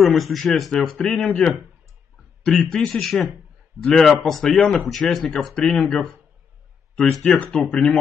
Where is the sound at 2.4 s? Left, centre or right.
Centre.